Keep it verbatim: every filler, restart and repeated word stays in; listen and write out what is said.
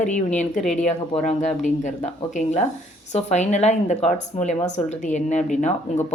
ரீயூனியனுக்கு ரெடியாக போகிறாங்க அப்படிங்கிறது தான், ஓகேங்களா? ஸோ ஃபைனலாக இந்த கார்ட்ஸ் மூலயமா சொல்கிறது என்ன அப்படின்னா, உங்கள்.